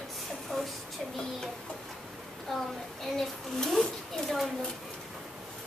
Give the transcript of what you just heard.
It's supposed to be, and if Luke is on the